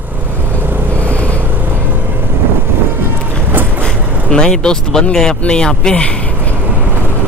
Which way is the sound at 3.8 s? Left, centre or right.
Centre.